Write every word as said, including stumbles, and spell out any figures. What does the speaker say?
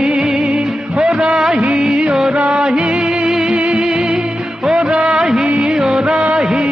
ओ राही, ओ राही, ओ राही, ओ राही।